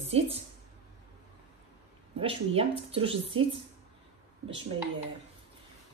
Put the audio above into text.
الزيت غير شوية، ما تكثروش الزيت باش ما.